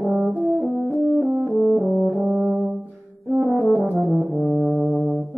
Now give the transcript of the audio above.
(no speech)